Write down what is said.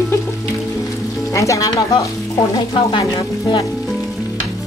หลังจากนั้นเราก็คนให้เข้ากันนะเพื่อน